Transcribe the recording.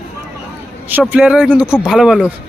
সব প্লেয়াররাই কিন্তু খুব ভালো ভালো।